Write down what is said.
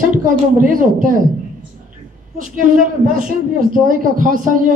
का जो मरीज़ होता है उसके अंदर वैसे भी उस दवाई का खासा ये।